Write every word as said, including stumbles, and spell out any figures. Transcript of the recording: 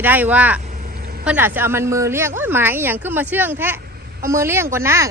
ได้ว่า เพิ่นอาจจะเอามันมือเลี้ยงโอ้ยหมาอีหยังขึ้นมาเชื่องแท้เอามือเลี้ยงกว่านะ